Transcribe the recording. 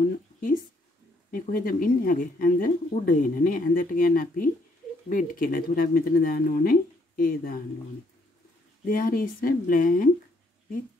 His මේ කොහෙද ඉන්නේ යාගේ ඇඳ උඩ එන නේ. ඇඳට කියන්නේ අපි බෙඩ් කියලා. එතකොට අපි මෙතන දාන්න ඕනේ A දාන්න ඕනේ. There is a blank with.